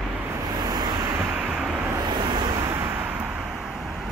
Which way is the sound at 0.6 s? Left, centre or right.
Right.